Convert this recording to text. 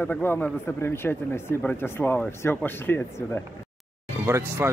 Это главная достопримечательность всей Братиславы. Все, пошли отсюда. В Братиславе.